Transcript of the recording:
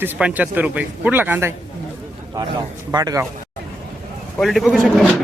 3075 रुपये. कुठला कांदा आहे? भाटगाव. क्वालिटी बघू शकता.